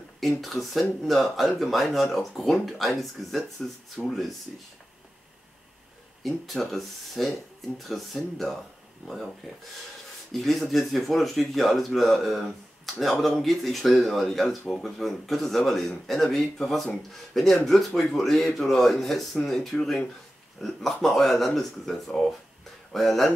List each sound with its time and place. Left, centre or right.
0.2 s speech: centre
4.5 s speech: centre
6.2 s speech: centre
10.3 s speech: centre